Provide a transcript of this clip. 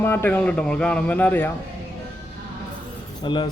മാറ്റങ്ങളുണ്ട്, നമ്മൾ കാണുമ്പോൾ തന്നെ അറിയാം. നല്ല.